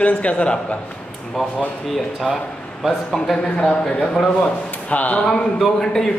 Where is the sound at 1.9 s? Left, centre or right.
Centre.